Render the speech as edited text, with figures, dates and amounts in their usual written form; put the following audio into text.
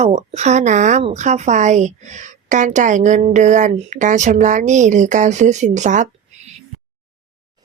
ค่าน้ำ ค่าไฟ การจ่ายเงินเดือน การชำระหนี้ หรือการซื้อสินทรัพย์